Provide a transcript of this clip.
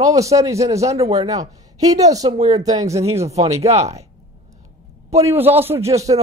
All of a sudden he's in his underwear. Now, he does some weird things and he's a funny guy. But he was also just in a